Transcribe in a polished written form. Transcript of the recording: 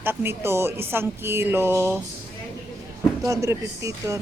Tak nito, isang kilo, 250 to.